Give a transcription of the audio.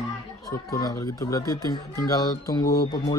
Syukur lah kalau gitu. Berarti tinggal tunggu pemulihan.